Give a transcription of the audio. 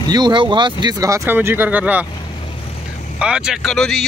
You है वो घास जिस घास का मैं जिक्र कर रहा। आ चेक करो जी।